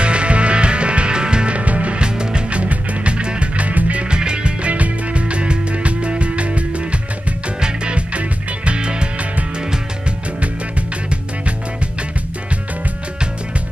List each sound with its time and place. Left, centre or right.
0.0 s music: right
2.0 s music: right
2.6 s music: right
3.5 s music: right
4.1 s music: right